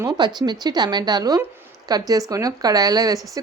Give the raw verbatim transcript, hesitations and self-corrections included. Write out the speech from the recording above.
పచ్చిమిర్చి, టమాటాలు కట్ చేసుకొని ఒక కడాయిలో వేసేసి.